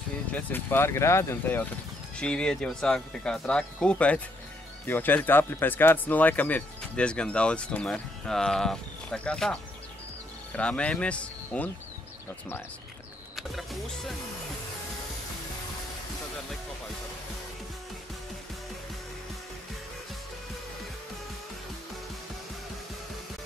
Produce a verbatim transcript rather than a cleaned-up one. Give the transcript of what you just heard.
Ir četrsimt pār grādi, un te jau tad šī vieta jau sāk tā kā traki kūpēt, jo četri apļi pēc kārtas, nu, laikam ir diezgan daudz tomēr. Tā kā tā. Krāmējamies un brauc mājās. Otra puse. Un tad var likt kopā visu.